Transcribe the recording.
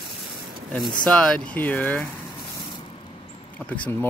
Inside here, I'll pick some more.